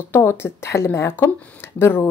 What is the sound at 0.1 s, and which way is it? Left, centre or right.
A woman's voice, left.